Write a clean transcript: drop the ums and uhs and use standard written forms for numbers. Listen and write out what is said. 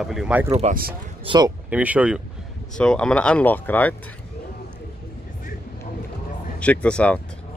Microbus. So let me show you. So I'm gonna unlock, right? Check this out.